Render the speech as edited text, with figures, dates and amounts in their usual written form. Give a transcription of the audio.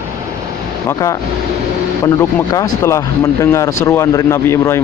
Maka penduduk Mekah setelah mendengar seruan dari Nabi Ibrahim.